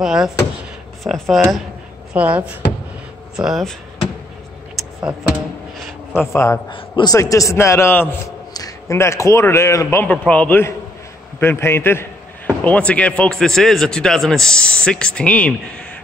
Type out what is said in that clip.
5, 5, 5, 5, 5, 5, 5, 5, 5. Looks like just in that quarter there, in the bumper probably been painted. But once again, folks, this is a 2016.